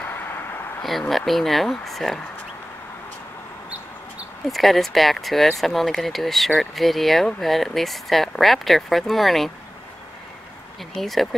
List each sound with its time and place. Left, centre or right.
0.0 s a sound: left
0.8 s speech: centre
4.5 s speech: centre
11.0 s speech: centre